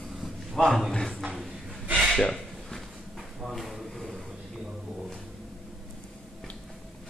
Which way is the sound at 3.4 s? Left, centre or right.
Centre.